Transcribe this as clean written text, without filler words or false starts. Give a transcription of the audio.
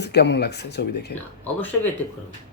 কেমন লাগছে ছবি দেখে? না, অবশ্যই ব্যতিক্রম।